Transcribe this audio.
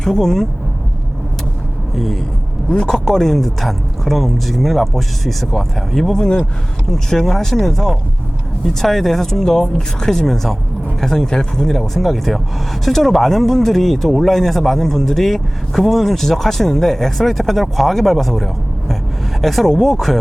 조금 이 울컥거리는 듯한 그런 움직임을 맛보실 수 있을 것 같아요. 이 부분은 좀 주행을 하시면서 이 차에 대해서 좀 더 익숙해지면서 개선이 될 부분이라고 생각이 돼요. 실제로 많은 분들이 또 온라인에서 많은 분들이 그 부분을 좀 지적하시는데 엑셀레이터 페달을 과하게 밟아서 그래요. 네. 엑셀 overwork예요.